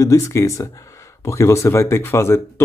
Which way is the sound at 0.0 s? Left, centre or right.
Left.